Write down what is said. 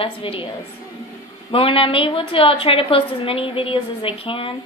Less videos. But when I'm able to, I'll try to post as many videos as I can.